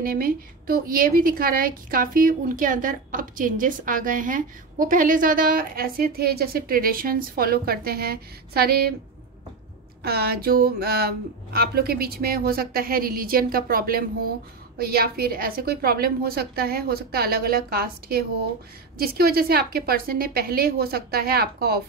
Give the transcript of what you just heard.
में। तो ये भी दिखा रहा है कि काफ़ी उनके अंदर अब चेंजेस आ गए हैं। वो पहले ज़्यादा ऐसे थे जैसे ट्रेडिशंस फॉलो करते हैं सारे, जो आप लोग के बीच में हो सकता है रिलीजन का प्रॉब्लम हो या फिर ऐसे कोई प्रॉब्लम हो सकता है, हो सकता है अलग अलग कास्ट के हो, जिसकी वजह से आपके पर्सन ने पहले हो सकता है आपका ऑफर।